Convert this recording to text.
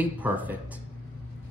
Perfect.